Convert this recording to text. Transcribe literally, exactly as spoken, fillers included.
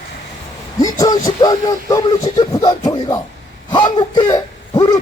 이천십사 년 더블유씨씨 부산총회가 한국계 도로.